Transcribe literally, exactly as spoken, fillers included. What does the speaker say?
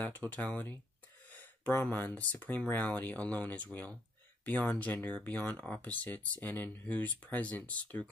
That totality? Brahman, the Supreme Reality, alone is real, beyond gender, beyond opposites, and in whose presence, through